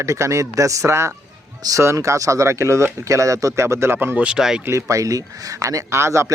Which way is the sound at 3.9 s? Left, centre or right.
Right.